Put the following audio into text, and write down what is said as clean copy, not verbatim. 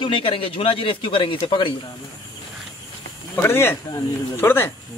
नहीं करेंगे, झूना जी रेस्क्यू करेंगे इसे। पकड़िए, पकड़ लिए, छोड़ दें।